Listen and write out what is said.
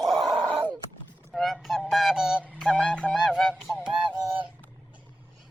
Rocket Buddy, come on, come on, Rocket Buddy.